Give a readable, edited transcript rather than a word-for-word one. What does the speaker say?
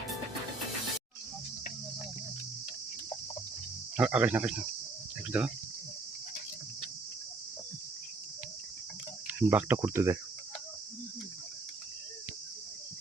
আকাশ না, আকাশ না, একটু দেখা। বাঘটা করতে দেখ।